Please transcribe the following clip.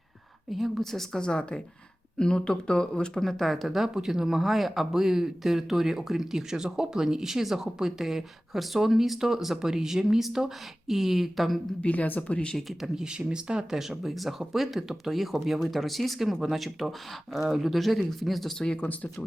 Як би це сказати? Ну, тобто, ви ж пам'ятаєте, да, Путін вимагає, аби території, окрім тих, що захоплені, і ще й захопити Херсон місто, Запоріжжя місто, і там біля Запоріжжя, які там є ще міста, теж аби їх захопити, тобто їх об'явити російськими, бо начебто людожер їх вніс до своєї конституції.